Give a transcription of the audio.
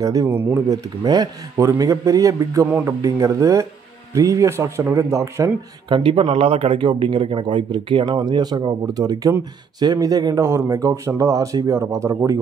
இவங்க 3 பேர்த்துக்குமே ஒரு மிகப்பெரிய பிக் அமௌண்ட் அப்படிங்கிறது ப்ரீவியஸ் ஆப்ஷனை விட இந்த ஆப்ஷன் கண்டிப்பாக நல்லா தான் கிடைக்கும் அப்படிங்கிறதுக்கு எனக்கு வாய்ப்பு இருக்குது. ஏன்னா வனிந்து ஹசரங்காவை பொறுத்த வரைக்கும் சேம் இதே கைண்ட் ஆஃப் ஒரு மெகா ஆப்ஷன் தான் ஆர்சிபி அவரை 10.5 கோடி.